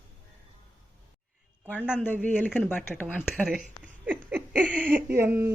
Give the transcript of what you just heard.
కొండను దవ్వి ఎలుకని పట్టడం అంటారు.